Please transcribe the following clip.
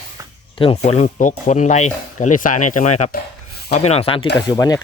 ถึงฝนตกฝนไล่ก็เลยซาแน่จังน้อยครับ เอาพี่น้องสามที่กับสิบรรยากาศ